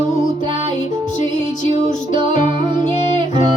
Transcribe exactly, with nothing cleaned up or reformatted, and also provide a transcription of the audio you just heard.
Tutaj przyjdź już do mnie.